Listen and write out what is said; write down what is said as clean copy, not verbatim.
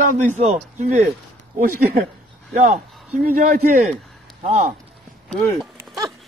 사람도 있어. 준비. 50개. 야, 신민재 화이팅! 하나, 둘.